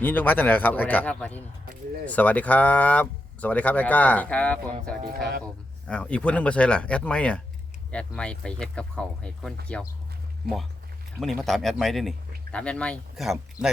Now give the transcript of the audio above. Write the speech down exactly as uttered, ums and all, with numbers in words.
ยินยกมาจากไหนครับ ตัวไหน ไอ้กะ ครับมาที่นี่ สวัสดีครับ สวัสดีครับไอ้ก้า สวัสดีครับผมสวัสดีครับผม อ้าวอีกคนนึงไปใส่ล่ะแอดไม้อ่ะ แอดไม่ไปเฮ็ดกับเขาวให้คนเกี่ยว บ่มื่อนี้มาตามแอดไม้ด้วยนี่ ตามแอดไม่ ครับได้.